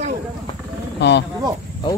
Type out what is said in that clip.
ହଁ।